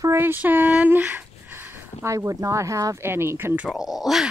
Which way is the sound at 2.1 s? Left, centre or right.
Right.